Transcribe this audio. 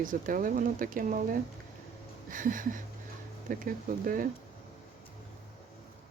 Різати, але воно таке мале, таке худе.